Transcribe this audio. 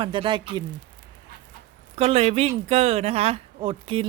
มันจะได้กิน ก็เลยวิ่งเก้อนะคะ อดกิน